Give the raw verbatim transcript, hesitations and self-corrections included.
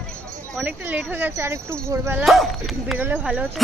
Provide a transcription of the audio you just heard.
অনেকটা লেট হয়ে গেছে, আর একটু ভোরবেলা বেরোলে ভালো হতো।